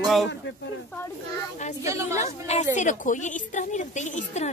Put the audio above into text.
आओ। ऐसे रखो, ये इस तरह नहीं रखते, ये इस तरह।